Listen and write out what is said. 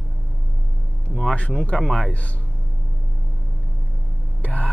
Não acho nunca mais.